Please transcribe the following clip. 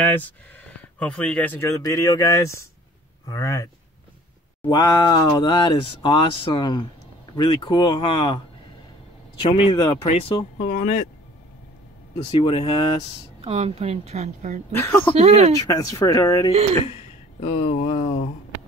Guys, hopefully you guys enjoy the video, guys. All right. Wow, that is awesome. Really cool, huh? Show me the appraisal on it. Let's see what it has. Oh, I'm putting transferred. You got transferred already? Oh, wow.